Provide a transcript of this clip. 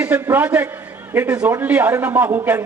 Project. It is only Arunamma who can.